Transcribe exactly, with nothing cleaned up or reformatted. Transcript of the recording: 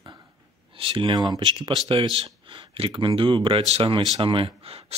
Сильные лампочки поставить. Рекомендую брать самые-самые.